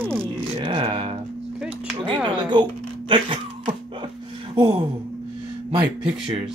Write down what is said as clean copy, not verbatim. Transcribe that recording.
Yeah. Good job. Okay, now let go. Let go. Oh, my pictures.